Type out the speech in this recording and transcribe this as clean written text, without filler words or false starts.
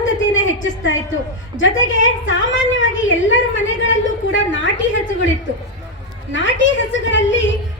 ಫಲವತ್ತತೆಯನ್ನು ಹೆಚ್ಚಿಸ್ತಾ ಇತ್ತು. ಜೊತೆಗೆ ಸಾಮಾನ್ಯವಾಗಿ ಎಲ್ಲರ ಮನೆಗಳಲ್ಲೂ ಕೂಡ ನಾಟಿ ಹಸುಗಳಿತ್ತು. ನಾಟಿ ಹಸುಗಳಲ್ಲಿ.